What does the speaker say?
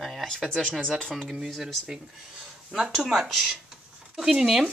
Naja, ich werde sehr schnell satt von Gemüse, deswegen not too much. Zucchini nehmen.